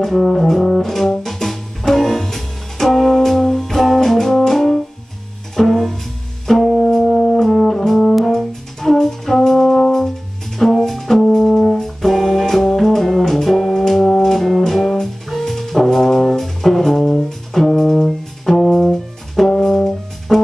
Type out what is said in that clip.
(no speech)